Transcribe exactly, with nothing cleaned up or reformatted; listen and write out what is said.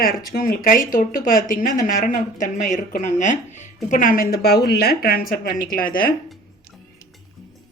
அரைச்சிக்கோ. உங்களுக்கு கை தொட்டு பார்த்தீங்கன்னா அந்த நரநரத்தன்மை இருக்கணுங்க. இப்போ நாம் இந்த பவுலில் ட்ரான்ஸ்ஃபர் பண்ணிக்கலாம் இதை.